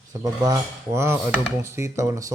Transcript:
Sa baba, wow, adobong sitaw na.